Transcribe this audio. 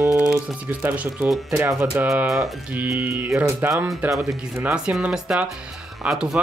съм си ги оставил, защото трябва да ги раздам, трябва да ги занасям на места. А това